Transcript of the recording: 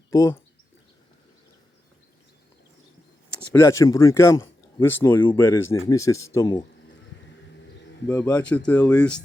По сплячим брунькам весною у березні, місяць тому. Ви бачите, лист.